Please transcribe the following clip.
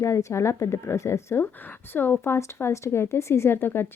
అది చాలా పెద్ద ప్రాసెస్. సో ఫాస్ట్గా అయితే సీజర్తో కట్.